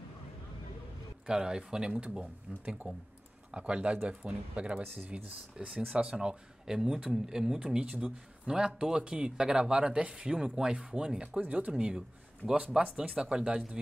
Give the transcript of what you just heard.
Cara, iPhone é muito bom, não tem como. A qualidade do iPhone para gravar esses vídeos é sensacional, é muito nítido. Não é à toa que já gravaram até filme com iPhone, é coisa de outro nível. Gosto bastante da qualidade do vídeo.